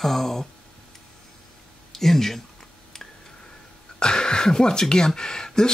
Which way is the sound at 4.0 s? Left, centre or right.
Left.